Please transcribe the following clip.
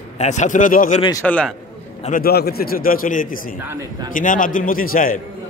হ্যাঁ, ছাত্ররা দোয়া করবে ইনশাল্লাহ। আমরা দোয়া করতে দোয়া চলে যেতেছি। কি নাম? আব্দুল মতিন সাহেব।